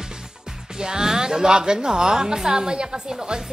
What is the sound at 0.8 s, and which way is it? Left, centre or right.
A woman's voice, right.